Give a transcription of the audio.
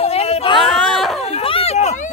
Ah!